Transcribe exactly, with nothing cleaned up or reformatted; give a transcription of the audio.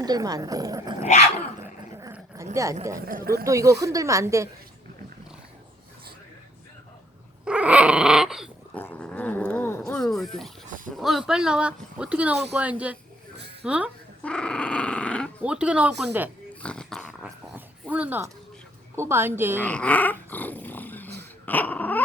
흔들면 안 돼. 안 돼, 안 돼, 안 돼. 로또 이거 흔들면 안 돼. 어, 어, 어휴, 어휴, 어휴, 빨리 나와. 어떻게 나올 거야, 이제? 어? 어떻게 나올 건데? 얼른 나와. 그거 봐, 이제.